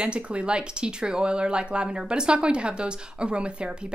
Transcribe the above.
Identically like tea tree oil or like lavender, but it's not going to have those aromatherapy